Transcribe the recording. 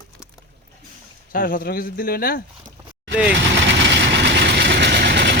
17.5 KG দিলে না?